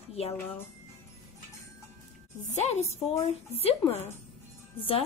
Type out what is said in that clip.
Yellow. Z is for Zuma. Z,